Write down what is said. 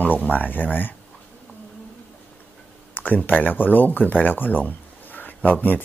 ลงมาใช่ไหม ขึ้นไปแล้วก็ลงขึ้นไปแล้วก็ลง เรามี